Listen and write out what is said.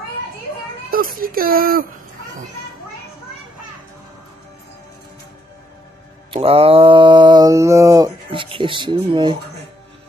Off you go. Oh, look, he's kissing me.